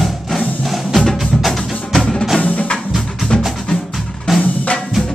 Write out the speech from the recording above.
(no speech)